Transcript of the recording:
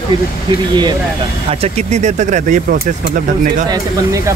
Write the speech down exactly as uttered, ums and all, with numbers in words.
फिर फिर ये होता है। अच्छा, कितनी देर तक रहता है ये प्रोसेस, मतलब ढकने का? ऐसे बनने का।